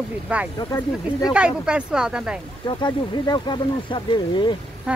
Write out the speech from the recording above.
Ouvido, vai. Trocar de ouvido. Explica aí pro pessoal também. Trocar de ouvido é o cabo não saber ler.